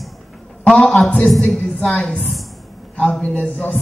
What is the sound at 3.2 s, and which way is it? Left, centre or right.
Speech, left.